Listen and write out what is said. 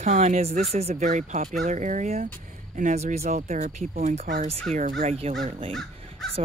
Con is this is a very popular area, and as a result, there are people in cars here regularly. So